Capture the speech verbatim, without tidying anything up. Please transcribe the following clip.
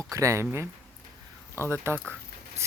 Окремі, але так.